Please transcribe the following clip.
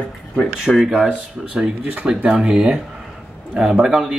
Quick to show you guys, so you can just click down here, but I'm gonna leave.